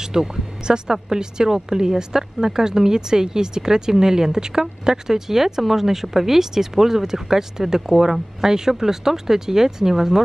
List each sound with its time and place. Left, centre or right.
0.0 s speech: centre